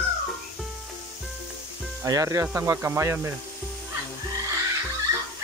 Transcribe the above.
Allá arriba están guacamayas, mira.